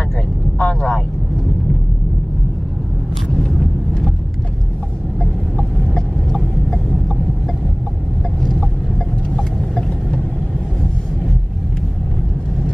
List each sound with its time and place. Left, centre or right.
0.6 s vehicle: centre
5.2 s a sound: left
8.4 s vehicle: centre